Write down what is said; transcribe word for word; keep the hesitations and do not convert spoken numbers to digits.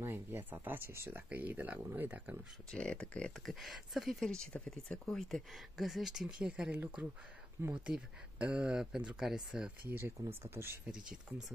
În viața ta, ce știu, dacă iei de la gunoi, dacă nu știu ce, et cetera, et cetera. Să fii fericită, fetiță, că uite, găsești în fiecare lucru motiv uh, pentru care să fii recunoscător și fericit, cum sunt.